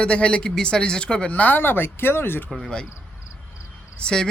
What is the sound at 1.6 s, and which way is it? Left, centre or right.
Speech, left.